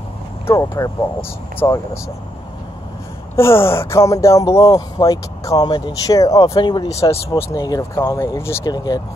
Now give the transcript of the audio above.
Grow a pair of balls. That's all I gotta say. Comment down below, like, comment, and share. Oh, if anybody decides to post a negative comment, you're just gonna get